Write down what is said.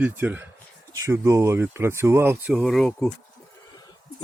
Пітер чудово відпрацював цього року.